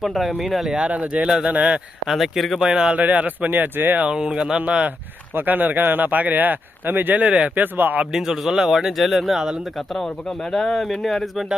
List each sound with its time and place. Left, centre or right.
0.0 s a man's voice: centre
0.8 s speech: right
2.1 s speech: centre
2.6 s a man's voice: centre
2.9 s speech: right
4.0 s a man's voice: centre
5.3 s speech: right
7.2 s speech: right
8.1 s a man's voice: centre
9.7 s speech: centre